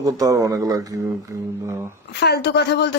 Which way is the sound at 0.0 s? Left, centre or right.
Centre.